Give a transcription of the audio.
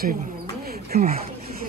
Come on.